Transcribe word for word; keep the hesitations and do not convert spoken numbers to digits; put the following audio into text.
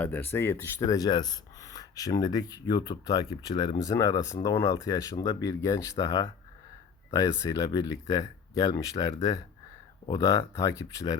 Ederse yetiştireceğiz. Şimdilik YouTube takipçilerimizin arasında on altı yaşında bir genç daha dayısıyla birlikte gelmişlerdi. O da takipçiler.